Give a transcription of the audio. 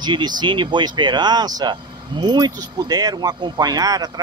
Giricina e Boa Esperança, muitos puderam acompanhar.